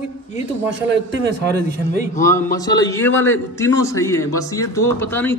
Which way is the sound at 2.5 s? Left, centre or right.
Centre.